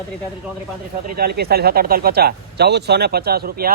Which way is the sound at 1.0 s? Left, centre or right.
Right.